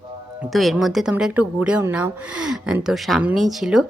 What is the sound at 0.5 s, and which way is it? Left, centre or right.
Speech, centre.